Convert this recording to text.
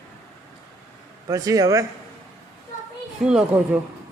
પછી હવે શું લખો છો?